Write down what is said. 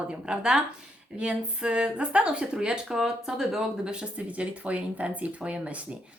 Prawda? Więc zastanów się, trójeczko, co by było, gdyby wszyscy widzieli Twoje intencje i Twoje myśli.